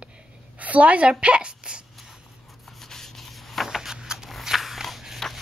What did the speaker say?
Flies are pests.